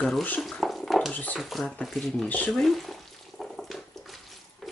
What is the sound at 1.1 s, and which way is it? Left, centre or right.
Speech, left.